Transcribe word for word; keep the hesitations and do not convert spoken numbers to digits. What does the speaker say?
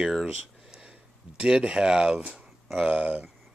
Years did have uh,